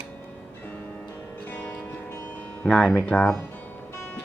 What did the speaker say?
ง่ายไหมครับ